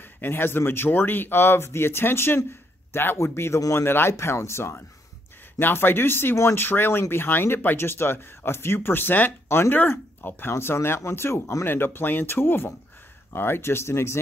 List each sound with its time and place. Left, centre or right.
0.2 s speech: left